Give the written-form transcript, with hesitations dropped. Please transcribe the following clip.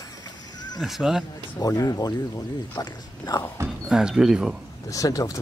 That's right. Banlieue, banlieue, banlieue. But now, That's beautiful. The center of the